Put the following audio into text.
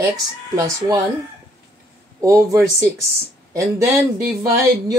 X plus 1 over 6. And then divide nyo.